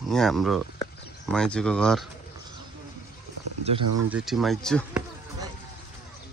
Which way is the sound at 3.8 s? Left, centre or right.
Right.